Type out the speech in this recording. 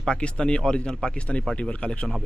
Pakistani original Pakistani partywear collection হবে।